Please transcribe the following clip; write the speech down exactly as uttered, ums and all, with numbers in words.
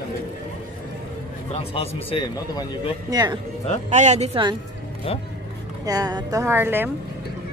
Frans Hals Museum, not the one you go? Yeah. Huh? Ah, yeah, this one. Huh? Yeah, to Haarlem.